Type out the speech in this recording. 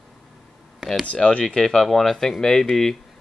It's LG K51. I think maybe.